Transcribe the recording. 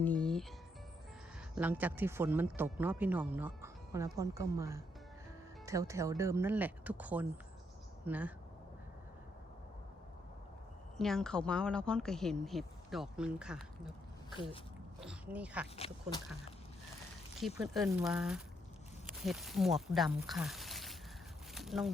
นี้ หลังจากที่ฝนมันตกเนาะพี่น้องเนาะวราพรก็มา แถวแถวเดิมนั่นแหละทุกคนนะ ยังเขามาวราพรก็เห็นเห็ดดอกหนึ่งค่ะแบบคือ นี่ค่ะ ทุกคนค่ะ ที่เพื่อนเอิญว่า เห็ดหมวกดำค่ะ น้อง